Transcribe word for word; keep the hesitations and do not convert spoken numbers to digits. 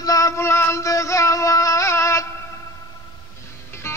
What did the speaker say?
Da bulandı hava.